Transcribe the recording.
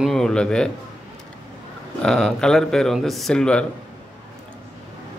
உள்ளது. கலர் பேர் வந்து சில்வர்.